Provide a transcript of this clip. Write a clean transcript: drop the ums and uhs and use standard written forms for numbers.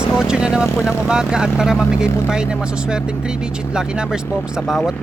8 na naman po ng umaga at tara mamigay po tayo ng masuswerteng 3-digit lucky numbers po sa bawat